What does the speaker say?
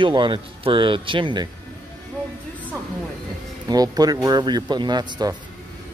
On it for a chimney. Well, do something with it. We'll put it wherever you're putting that stuff.